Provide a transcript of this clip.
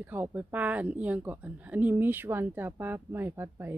เข้าไปป่าอันอิหยังเกาะ อันนี้มีชวันจ้า ป่าไม้ผลัดใบ